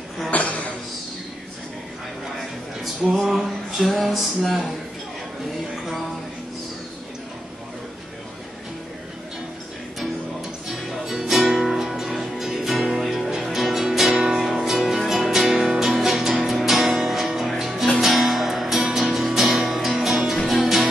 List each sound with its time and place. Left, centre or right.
0.3 s a sound: left
3.2 s music: centre
10.7 s music: centre